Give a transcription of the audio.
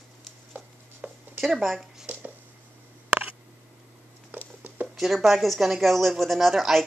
Jitterbug. Jitterbug is going to go live with another Ike.